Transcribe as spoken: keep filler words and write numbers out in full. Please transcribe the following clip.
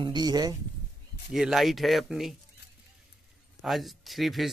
है, ये लाइट है अपनी। आज थ्री फेज।